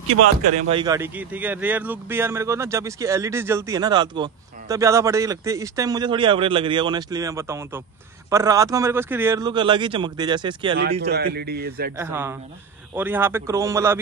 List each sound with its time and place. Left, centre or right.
0.1 s speech: centre
11.0 s a man's voice: right
12.0 s speech: centre